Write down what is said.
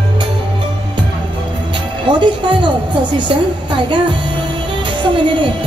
我的快樂就是想大家送俾你哋。